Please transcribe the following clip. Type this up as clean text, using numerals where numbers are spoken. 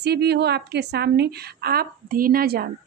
भी हो आपके सामने, आप देना जानते।